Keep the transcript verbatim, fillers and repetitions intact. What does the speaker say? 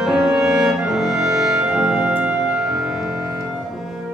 (no speech)